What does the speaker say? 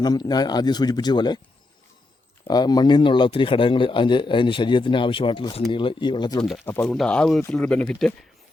കാരണം ഞാൻ ആദ്യം സൂചിപ്പിച്ചതുപോലെ മണ്ണിൽ നിന്നുള്ള ഒത്തിരി ഘടകങ്ങൾ അതിന്റെ ശരീരത്തിന് ആവശ്യമായിട്ടുള്ള സംഗതികൾ ഈ വെള്ളത്തിലുണ്ട്. അപ്പോൾ അതുകൊണ്ട് ആ വിധത്തിലൊരു ബെനിഫിറ്റ്.